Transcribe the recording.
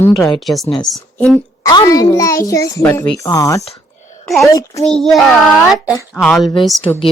Unrighteousness. In unrighteousness. But we ought But we ought always to give.